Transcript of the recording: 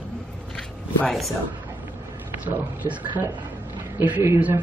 by itself. So just cut. If you're using